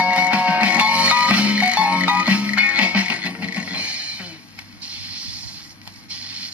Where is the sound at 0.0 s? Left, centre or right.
Centre.